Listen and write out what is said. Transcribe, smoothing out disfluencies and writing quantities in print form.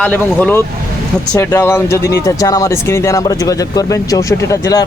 লাল এবং হলুদ হচ্ছে ড্রাগন যদি নিতে চান আমার স্ক্রিনে দেওয়া নাম্বারে যোগাযোগ করবেন। 64টা জেলায়।